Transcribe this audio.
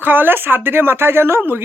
খাওয়ালে 7 দিনের মাথায় যেন মুরগি।